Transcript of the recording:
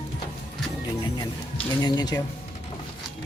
Ganyan yan. Ganyan yan siya.